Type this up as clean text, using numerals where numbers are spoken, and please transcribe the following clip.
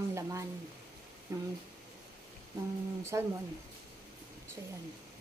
Laman ng salmon. So, yan.